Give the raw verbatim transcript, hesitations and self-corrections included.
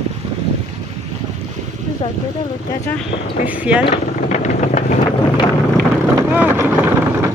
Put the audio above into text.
Bây giờ cái đó là cha cha cái phía.